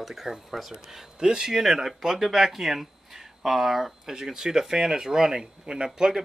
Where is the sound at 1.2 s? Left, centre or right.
Centre.